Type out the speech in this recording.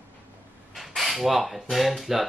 1 2 3.